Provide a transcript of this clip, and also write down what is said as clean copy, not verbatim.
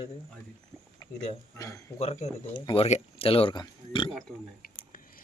అది. ఇదే గుర్రకేరు ఇది. ఊరికే తెల్ల ఊరక. అది అట్లా ఉన్నాయి.